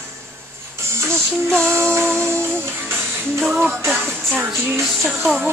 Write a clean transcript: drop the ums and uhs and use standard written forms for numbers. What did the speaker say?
Let you know about the times you used to hold.